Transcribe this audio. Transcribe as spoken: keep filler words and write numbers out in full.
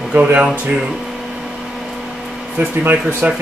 We'll go down to fifty microseconds.